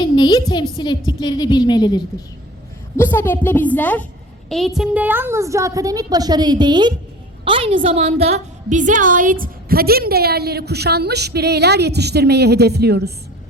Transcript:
Neyi temsil ettiklerini bilmelidirdir. Bu sebeple bizler eğitimde yalnızca akademik başarıyı değil, aynı zamanda bize ait kadim değerleri kuşanmış bireyler yetiştirmeyi hedefliyoruz.